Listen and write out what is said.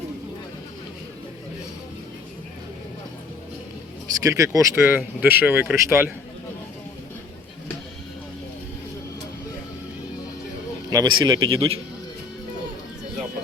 Скільки коштує дешевий кришталь? На весілля підійдуть?